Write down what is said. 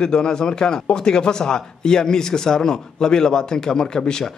Doonaa islamarkaana waqtiga fasaxa ayaa miiska saarano 22-ka marka bisha.